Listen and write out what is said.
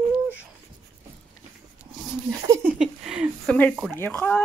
Femelle collier.